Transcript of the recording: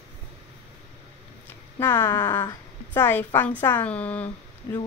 那再放上乳。